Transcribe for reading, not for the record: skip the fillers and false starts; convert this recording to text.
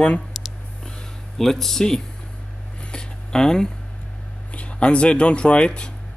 One. Let's see. And they don't write.